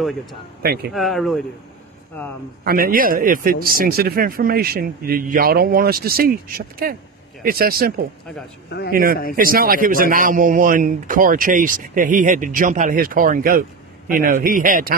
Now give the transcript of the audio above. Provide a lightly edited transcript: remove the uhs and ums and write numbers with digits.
Really good time. Thank you. I really do. I mean, yeah, if it's sensitive information y'all don't want us to see, shut the cat. Yeah. It's that simple. I got you. You know, it's not like it was a 911 car chase that he had to jump out of his car and go. You know, he had time.